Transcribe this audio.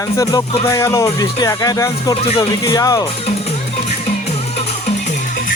ডান্সের লোক কোথায় গেল? বৃষ্টি একাই ডান্স করছে তো। বিকি যাও।